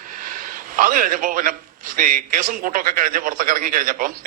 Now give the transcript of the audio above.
അത് കഴിഞ്ഞപ്പോൾ പിന്നെ ഈ കേസും കൂട്ടമൊക്കെ കഴിഞ്ഞ് പുറത്തൊക്കെ ഇറങ്ങി കഴിഞ്ഞപ്പം.